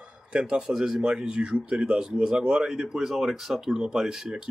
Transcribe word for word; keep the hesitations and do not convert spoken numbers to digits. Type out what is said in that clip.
Tentar fazer as imagens de Júpiter e das luas agora, e depois a hora que Saturno aparecer aqui.